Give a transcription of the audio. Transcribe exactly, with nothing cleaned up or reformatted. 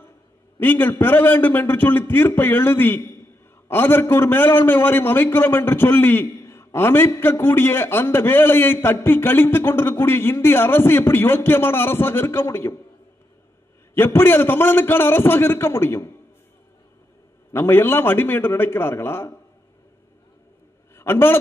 நீங்கள் பெற வேண்டும் என்று சொல்லி தீர்ப்பை எழுதி அதற்கு ஒரு மேலாண்மை வாரியம் அமைக்கிறோம் என்று சொல்லி அமைக்கக்கூடிய அந்த வேலையை தட்டி கழித்துக் கொண்டிருக்கக்கூடிய இந்திய அரசு எப்படி யோக்கியமான அரசாக இருக்க முடியும்? எப்படி அது தமிழனுக்கான அரசாக இருக்க முடியும்? நம்ம எல்லாம் அடிமை என்று நினைக்கிறார்களா? அன்பான.